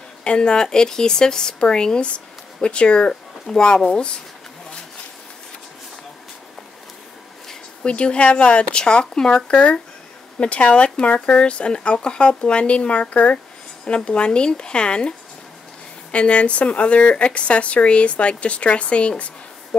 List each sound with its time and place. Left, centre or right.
0.2 s speech: left
7.8 s speech: left